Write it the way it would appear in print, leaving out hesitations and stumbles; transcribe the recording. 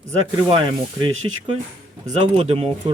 Закриваємо кришечкою, заводимо акуратно.